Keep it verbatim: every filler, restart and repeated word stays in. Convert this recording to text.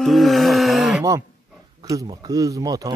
Kızma tamam. Kızma kızma tamam.